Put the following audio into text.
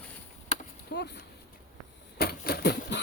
Торф.